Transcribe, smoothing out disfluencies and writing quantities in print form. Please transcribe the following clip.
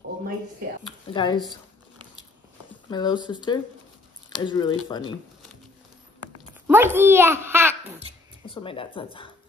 All myself. Guys, my little sister is really funny. Monkey hat. That's what my dad says.